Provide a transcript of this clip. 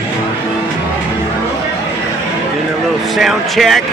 Doing a little sound check.